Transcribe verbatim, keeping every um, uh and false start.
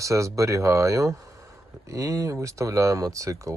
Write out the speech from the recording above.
Все зберігаю і виставляємо цикл.